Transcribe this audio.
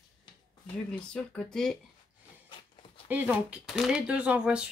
Je glisse sur le côté. Et donc, les deux envois